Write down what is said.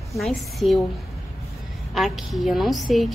Nasceu aqui, eu não sei.